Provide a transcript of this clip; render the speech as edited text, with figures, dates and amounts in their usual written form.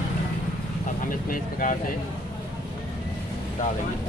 अब हम इसमें इस प्रकार से डालेंगे।